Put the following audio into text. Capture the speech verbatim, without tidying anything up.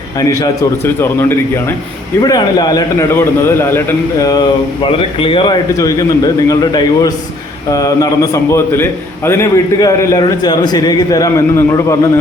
അനീഷ ആ ചൊറിച്ചിൽ തുറന്നുകൊണ്ടിരിക്കുകയാണ്. ഇവിടെയാണ് ലാലേട്ടൻ ഇടപെടുന്നത്. ലാലേട്ടൻ ആ, വളരെ ക്ലിയർ ആയിട്ട് ചോദിക്കുന്നുണ്ട്, നിങ്ങളുടെ ഡൈവോഴ്സ് നടന്ന സംഭവത്തിൽ അതിനെ വീട്ടുകാരെല്ലാവരോടും ചേർന്ന് ശരിയാക്കി തരാമെന്ന് നിങ്ങളോട് പറഞ്ഞ്.